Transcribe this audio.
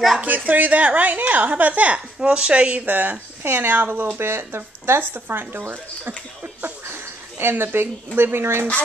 Walk you through that right now. How about that? We'll show you the pan out a little bit. That's the front door. And the big living room.